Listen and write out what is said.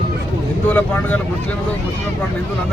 హిందువుల పండుగలు ముస్లింలు, ముస్లింల పండుగలు హిందువులు.